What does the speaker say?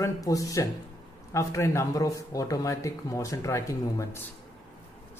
Position after a number of automatic motion tracking movements.